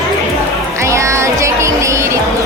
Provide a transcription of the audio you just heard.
અહીંયા ચેકિંગ ને એ રીતનું.